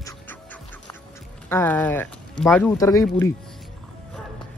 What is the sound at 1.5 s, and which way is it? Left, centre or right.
Speech, centre.